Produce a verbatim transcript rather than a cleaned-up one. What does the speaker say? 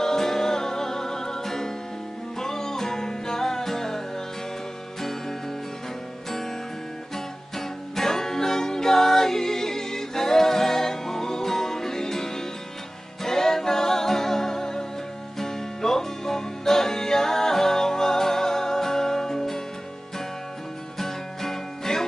Buna. Meu na qai cegu li ena nomu yawa. Niu